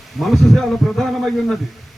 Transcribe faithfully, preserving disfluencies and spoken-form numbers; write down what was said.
మనసు చాలా ప్రధానమై ఉన్నది.